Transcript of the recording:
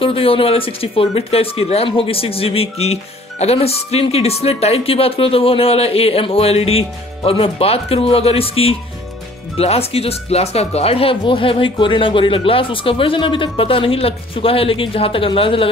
करूँ तो ये होने वाला है 64 बिट का, इसकी रैम होगी 6 GB की। अगर मैं स्क्रीन की डिस्प्ले टाइप की बात करूँ तो वो होने वाला है AMOLED। और मैं बात करूँ अगर इसकी ग्लास की, जो ग्लास का गार्ड है वो है भाई Corina gorilla glass. उसका वर्जन अभी तक पता नहीं लग चुका है, लेकिन जहां तक अंदाजा लग